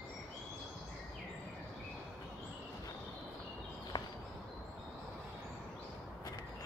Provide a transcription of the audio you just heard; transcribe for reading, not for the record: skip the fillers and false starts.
(no speech)